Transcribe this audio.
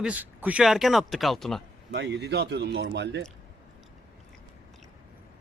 Biz kuşu erken attık altına. Ben 7'de atıyordum normalde.